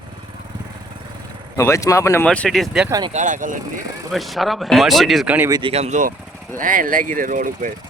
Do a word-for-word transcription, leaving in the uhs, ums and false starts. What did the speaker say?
વચમાં આપણને મર્સિડીઝ દેખાણી કાળા કલરની. મર્સિડીઝ ઘણી બધી, આમ જો લાઈન લાગી રહે રોડ ઉપર.